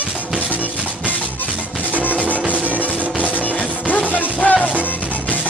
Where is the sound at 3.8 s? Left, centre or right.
Left.